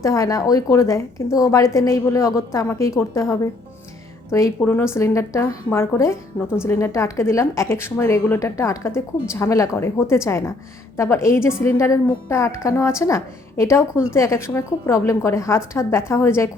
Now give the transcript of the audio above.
হয় না, ওই করে দেয়, কিন্তু ও বাড়িতে নেই বলে অগত্যা আমাকেই করতে হবে। তো এই পুরনো সিলিন্ডারটা বার করে নতুন সিলিন্ডারটা আটকে দিলাম। এক এক সময় রেগুলেটরটা আটকাতে খুব ঝামেলা করে, হতে চায় না। তারপর এই যে সিলিন্ডারের মুখটা আটকানো আছে না, এটাও খুলতে এক এক সময় খুব প্রবলেম করে, হাত ঠাত ব্যথা হয়ে যায়।